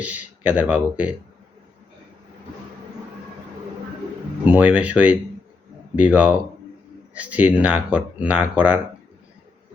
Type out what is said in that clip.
কেদারবাবুকে মহিমের সহিত বিবাহ স্থির না করার।